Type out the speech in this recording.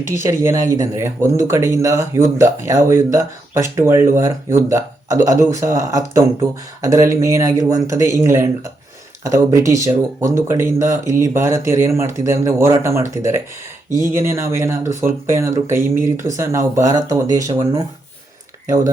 ಬ್ರಿಟಿಷರಿಗೆ ಏನಾಗಿದೆ ಅಂದರೆ, ಒಂದು ಕಡೆಯಿಂದ ಯುದ್ಧ, ಯಾವ ಯುದ್ಧ? First world war ಯುದ್ಧ, ಅದು ಸಹ ಆಗ್ತಾ ಉಂಟು. ಅದರಲ್ಲಿ ಮೇನ್ ಆಗಿರುವಂಥದ್ದೇ ಇಂಗ್ಲೆಂಡ್ ಅಥವಾ ಬ್ರಿಟಿಷರು. ಒಂದು ಕಡೆಯಿಂದ ಇಲ್ಲಿ ಭಾರತೀಯರು ಏನು ಮಾಡ್ತಿದ್ದಾರೆ ಅಂದರೆ ಹೋರಾಟ ಮಾಡ್ತಿದ್ದಾರೆ. ಹೀಗೇ ನಾವು ಏನಾದರೂ ಸ್ವಲ್ಪ ಏನಾದರೂ ಕೈ ಮೀರಿದರೂ ಸಹ ನಾವು ಭಾರತ ದೇಶವನ್ನು ಯಾವುದು.